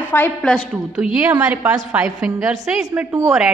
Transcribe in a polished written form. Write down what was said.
5 plus 2, तो ये हमारे पास 5 फिंगर्स है, इसमें 2 और ऐड।